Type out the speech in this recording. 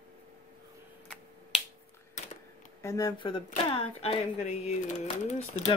And then for the back, I am going to use the